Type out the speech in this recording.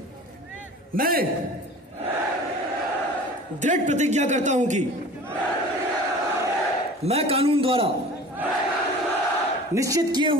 मैं दृढ़ प्रतिज्ञा करता हूं कि मैं कानून द्वारा निश्चित किए।